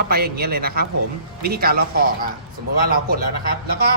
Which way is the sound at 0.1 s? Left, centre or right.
Right.